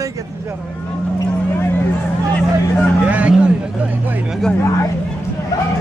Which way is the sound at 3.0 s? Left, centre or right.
Centre.